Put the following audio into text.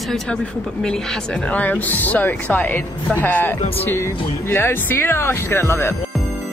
Hotel before, but Millie hasn't, and I am so excited for her to, you know, see it all. She's gonna love it.